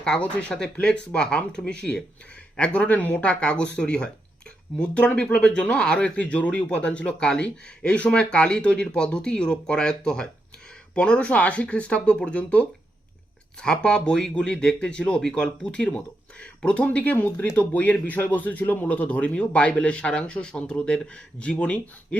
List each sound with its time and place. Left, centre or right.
0.0 s speech: centre